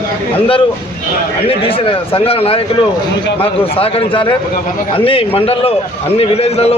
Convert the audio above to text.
అందరూ అన్ని బీసీ సంఘాల నాయకులు మాకు సహకరించాలి. అన్ని మండల్లో, అన్ని విలేజ్లలో.